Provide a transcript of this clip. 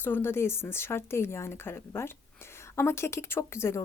Zorunda değilsiniz. Şart değil yani karabiber. Ama kekik çok güzel.